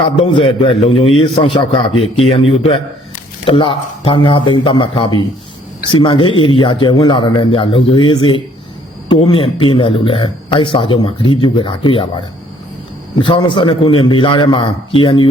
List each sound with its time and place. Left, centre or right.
0.0 s a man's voice: left
13.1 s a man's voice: centre